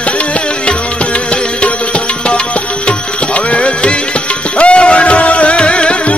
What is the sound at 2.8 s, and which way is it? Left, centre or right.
Music, left.